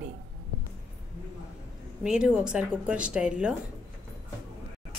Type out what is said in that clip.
మీరు ఒకసారి కుక్కర్ స్టైల్లో.